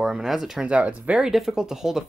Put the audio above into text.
And as it turns out, it's very difficult to hold a